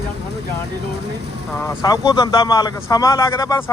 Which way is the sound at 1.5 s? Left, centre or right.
Centre.